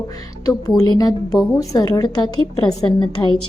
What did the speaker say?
તો ભોલેનાથ બહુ સરળતાથી પ્રસન્ન થાય છે.